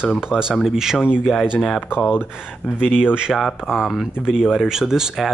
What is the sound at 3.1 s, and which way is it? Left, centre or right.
Speech, centre.